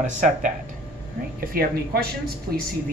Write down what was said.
To set that. All right. If you have any questions, please see the